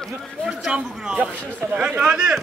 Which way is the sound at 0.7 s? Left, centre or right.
Right.